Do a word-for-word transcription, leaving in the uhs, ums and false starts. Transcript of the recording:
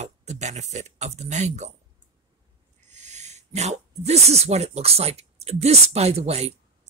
The benefit of the mango. Now, this is what it looks like. This, by the way,